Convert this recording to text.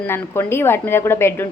అనుకోండి, వాటి మీద కూడా బెడ్.